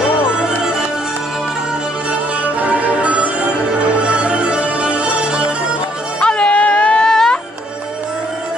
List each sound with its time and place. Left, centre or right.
0.2 s music: centre
2.6 s music: right
6.2 s a sound: left
7.1 s music: centre